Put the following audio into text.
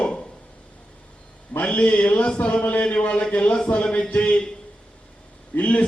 మళ్ళీ ఇళ్ల స్థలం లేని వాళ్ళకి ఇళ్ల స్థలం ఇచ్చి ఇల్లు.